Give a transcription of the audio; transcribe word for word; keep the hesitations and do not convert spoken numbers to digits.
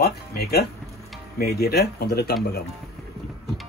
මේක මේ විදියට හොඳට තම්බගමු.